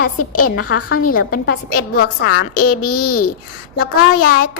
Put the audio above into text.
81 นะคะ ข้างนี้เหลือเป็น 81 บวก 3 ab แล้วก็ย้าย